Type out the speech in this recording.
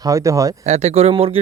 খাওয়াইতে হয়। এতে করে মুরগির।